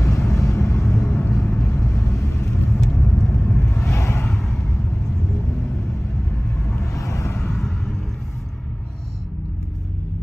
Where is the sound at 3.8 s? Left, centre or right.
Left.